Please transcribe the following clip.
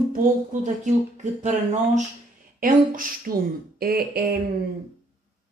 Pouco daquilo que para nós é um costume, é.